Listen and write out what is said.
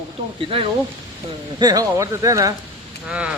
ต้มกินได้รู้ เออเอาออกมาเต้นนะ